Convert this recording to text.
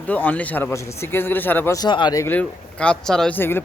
কিন্তু অনলি 550। সিকোয়েন্সগুলি 550, আর এগুলির কাজ ছাড়া হয়েছে এগুলি।